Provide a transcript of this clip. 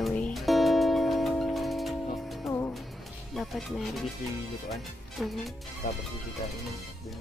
Way. Oo, dapat meron. Dito yung lutuan. Tapos dito kainan. Doon.